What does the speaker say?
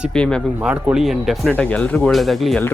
CPI mapping ಮಾಡ್ಕೊಳ್ಳಿ. And ಡೆಫಿನೆಟಾಗಿ ಎಲ್ರಿಗೂ ಒಳ್ಳೇದಾಗಲಿ. ಎಲ್ಲರೂ.